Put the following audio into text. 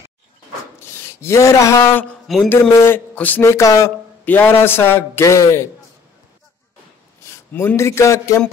ये रहा मंदिर में घुसने का प्यारा सा गेट। मंदिर का कैंप।